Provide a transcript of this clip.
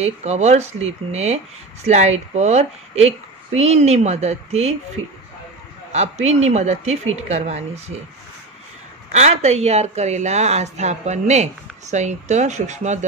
Cover સ્લીપને slide પર એક પિનની મદદથી ફિટ કરવાની છે. આ તૈયાર કરેલા આસ્થાપનને સંયુક્ત સૂક્ષ્મ.